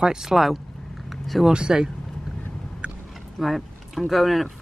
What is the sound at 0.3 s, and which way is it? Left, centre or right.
Speech, centre.